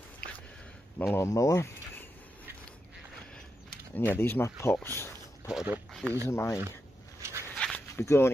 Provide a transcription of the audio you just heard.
My lawnmower. And yeah, these are my pots potted up. These are my begonias.